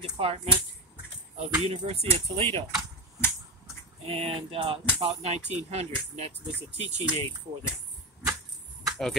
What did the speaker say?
Department of the University of Toledo, and about 1900, and that was a teaching aid for them. Okay.